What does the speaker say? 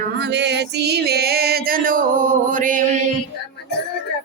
વેચી વેજલો રે.